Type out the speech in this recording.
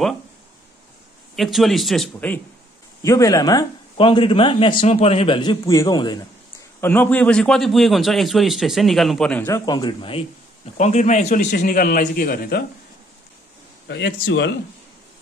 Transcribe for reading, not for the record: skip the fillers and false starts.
अब actual stress भयो है। यो बेलामा कङ्क्रिटमा maximum potential value चाहिँ पुगेको हुँदैन। नपुगेपछि कति पुगेको हुन्छ, एक्चुअल स्ट्रेस चाहिँ निकाल्नु पर्ने हुन्छ कङ्क्रिटमा है। कङ्क्रिटमा एक्चुअल स्ट्रेस निकाल्नलाई चाहिँ के गर्ने त? एक्चुअल।